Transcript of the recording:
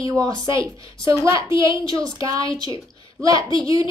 You are safe. So let the angels guide you. Let the universe.